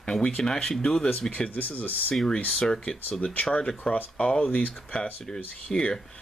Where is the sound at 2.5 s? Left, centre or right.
Left.